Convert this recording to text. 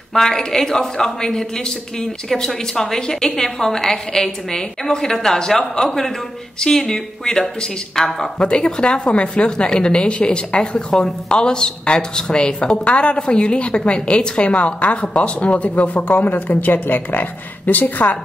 Maar ik eet over het algemeen het liefste clean. Dus ik heb zoiets van, weet je, ik neem gewoon mijn eigen eten mee. En mocht je dat nou zelf ook willen doen, zie je nu hoe je dat precies aanpakt. Wat ik heb gedaan voor mijn vlucht naar Indonesië is eigenlijk gewoon alles uitgeschreven. Op aanraden van jullie heb ik mijn eetschema al aangepast, omdat ik wil voorkomen dat ik een jetlag krijg. Dus ik ga